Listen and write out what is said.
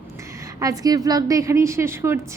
আজকের ব্লগটা এখানেই শেষ করছি।